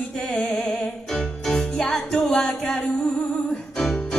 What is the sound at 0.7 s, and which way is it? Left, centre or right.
Music, centre.